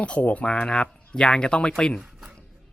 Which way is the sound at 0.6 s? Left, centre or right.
Left.